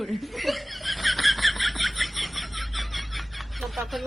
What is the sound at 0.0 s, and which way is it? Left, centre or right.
Snicker, centre.